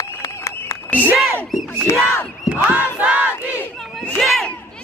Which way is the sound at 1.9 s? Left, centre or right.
Left.